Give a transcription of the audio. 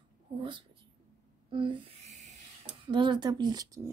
Господи. Даже таблички нет.